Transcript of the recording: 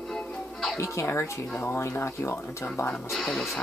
He can't hurt you, though, only knock you into a bottomless pit.